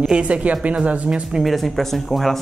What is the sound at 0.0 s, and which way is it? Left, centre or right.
A woman's voice, right.